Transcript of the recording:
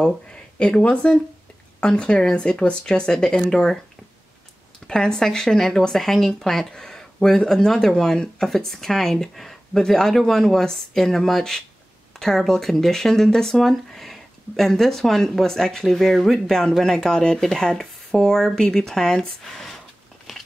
It wasn't on clearance, it was just at the indoor plant section, and it was a hanging plant with another one of its kind, but the other one was in a much terrible condition than this one. And this one was actually very root bound when I got it. It had 4 baby plants.